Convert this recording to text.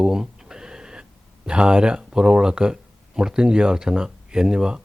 ധാര, പുറവിളക്ക്, മൃത്യുഞ്ജയാർച്ചന എന്നിവ.